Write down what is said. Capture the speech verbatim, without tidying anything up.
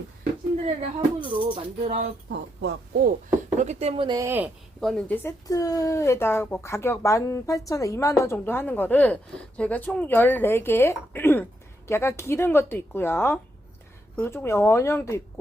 신데렐라 화분으로 만들어 보았고, 그렇기 때문에 이거는 이제 세트에다 뭐 가격 만 팔천 원, 이만 원 정도 하는 거를 저희가 총 열네 개 약간 기른 것도 있고요. 그리고 조금 원형도 있고.